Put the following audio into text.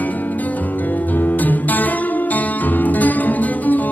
(no speech)